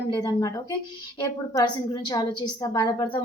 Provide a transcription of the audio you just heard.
లేదనమాట. ఓకే, ఎప్పుడు పర్సన్ గురించి ఆలోచిస్తా బాధపడతా.